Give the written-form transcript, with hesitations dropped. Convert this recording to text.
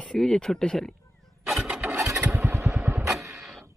ওই যে ছোট্ট শালি।